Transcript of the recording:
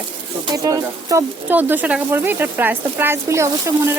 এটা 1400 টাকা পড়বে এটার প্রাইস। তো প্রাইসগুলি অবশ্যই মনে।